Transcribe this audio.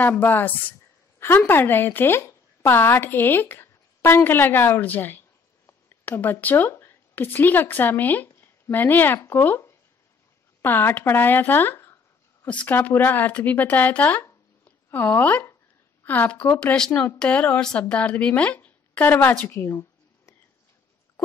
शाबाश। हम पढ़ रहे थे पाठ 1, पंख लगा उड़ जाए। तो बच्चों, पिछली कक्षा में मैंने आपको पाठ पढ़ाया था, उसका पूरा अर्थ भी बताया था और आपको प्रश्न उत्तर और शब्दार्थ भी मैं करवा चुकी हूँ।